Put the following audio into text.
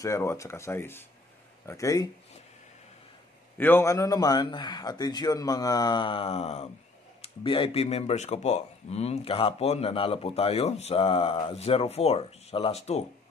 0 at saka 6. Okay? Yung ano naman, atensyon mga VIP members ko po. Kahapon, nanalo po tayo sa 04 sa last 2.